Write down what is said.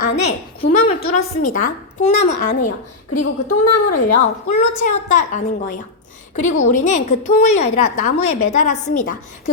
안에 구멍을 뚫었습니다. 통나무 안에요. 그리고 그 통나무를요, 꿀로 채웠다라는 거예요. 그리고 우리는 그 통을요, 얘들아, 나무에 매달았습니다. 그